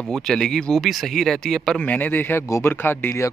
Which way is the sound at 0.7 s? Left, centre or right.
Centre.